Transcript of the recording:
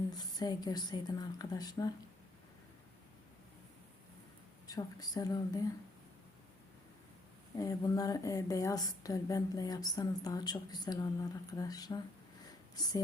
Size görseydin arkadaşlar. Çok güzel oldu. Bunlar beyaz tülbentle yapsanız daha çok güzel olur arkadaşlar.